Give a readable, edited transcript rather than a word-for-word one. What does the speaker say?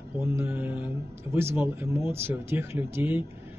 Он вызвал эмоции у тех людей,